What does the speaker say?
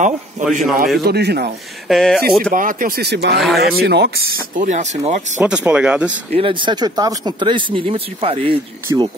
Original mesmo. Original. É, outra... Tem o Sissy Bar em aço inox, todo em aço inox. Quantas polegadas? Ele é de 7/8 com 3 milímetros de parede. Que loucura.